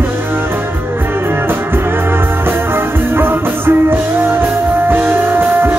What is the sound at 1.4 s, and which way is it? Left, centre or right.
Music, right.